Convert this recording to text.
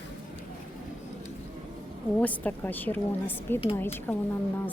Ось така червона спідничка, вона на